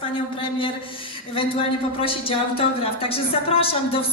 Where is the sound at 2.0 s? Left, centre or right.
Centre.